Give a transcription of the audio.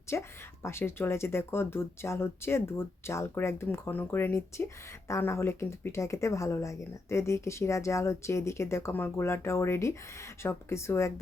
পাশের চলে যে দেখো দুধ জাল হচ্ছে, দুধ জাল করে একদম ঘন করে নিচ্ছি, তা না হলে কিন্তু পিঠা খেতে ভালো লাগে না। তো এদিকে শিরা জাল হচ্ছে, এদিকে দেখো আমার গোলাটাও রেডি, সব কিছু একদম।